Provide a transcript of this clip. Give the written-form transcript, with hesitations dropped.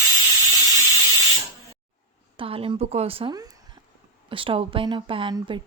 తాలింపు కోసం స్టవ్ పైన ప్యాన్ పెట్టి.